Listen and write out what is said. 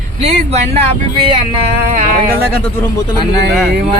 Please బండి ఆపి అన్న. వరంగల్ దాకా అంత దూరం పోతలేదు. అన్న.